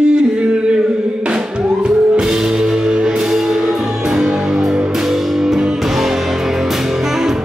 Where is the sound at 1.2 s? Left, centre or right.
Centre.